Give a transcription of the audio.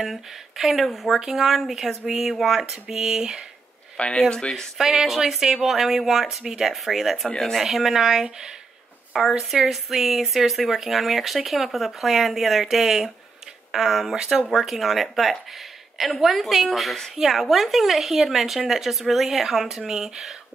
Kind of working on, because we want to be financially stable, and we want to be debt free. That's something that him and I are seriously, seriously working on. We actually came up with a plan the other day. We're still working on it, but and one thing, yeah, one thing that he had mentioned that just really hit home to me.